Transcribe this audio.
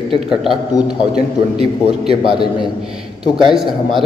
Cut off 2024 के बारे में। तो गाइस, हमारे